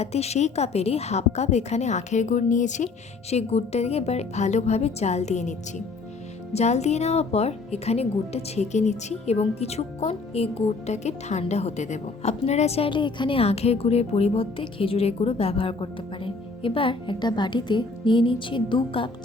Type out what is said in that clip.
তাতে সেই কাপেরই half cup এখানে আখের গুড় নিয়েছি। সেই গুড়টাকে এবার ভালোভাবে জাল দিয়ে নিচ্ছি। জাল দিয়ে নেওয়ার পর এখানে গুড়টা ছেঁকে নিচ্ছি এবং কিছুক্ষণ এই গুড়টাকে ঠান্ডা হতে দেব। আপনারা চাইলে এখানে আখের গুড়ের পরিবর্তে খেজুরের গুঁড়ো ব্যবহার করতে পারেন। এবার একটা বাটিতে নিয়ে নিচ্ছি 2 কাপ।